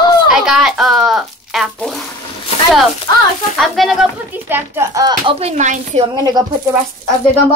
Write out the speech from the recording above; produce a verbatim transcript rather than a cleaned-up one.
I got uh apple. So oh, I'm gonna go put these back to uh, open mine too. I'm gonna go put the rest of the gumball.